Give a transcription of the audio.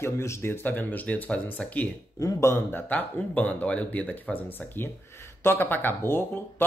Aqui, ó, meus dedos, tá vendo meus dedos fazendo isso aqui? Umbanda, tá? Umbanda, olha o dedo aqui fazendo isso aqui. Toca pra caboclo,